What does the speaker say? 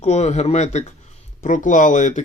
Герметик проклали.